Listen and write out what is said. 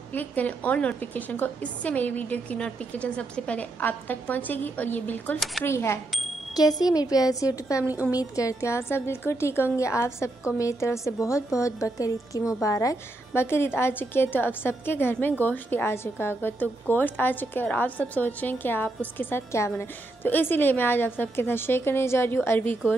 Click करें all notification को, इससे मेरी वीडियो की नोटिफिकेशन सबसे पहले आप तक पहुंचेगी और ये बिल्कुल फ्री है। कैसी है मेरी प्यारी सी यूट्यूब फैमिली, उम्मीद करती हूँ आप सब बिल्कुल ठीक होंगे। आप सबको मेरी तरफ से बहुत बहुत बकरीद की मुबारक। बकरीद आ चुकी है तो अब सबके घर में गोश्त भी आ चुका होगा। तो गोश्त आ चुका है और आप सब सोच रहे हैं कि आप उसके साथ क्या बनाएं, तो इसीलिए मैं आज आप सबके साथ शेयर करने जा रही हूँ अरबी गोश्त।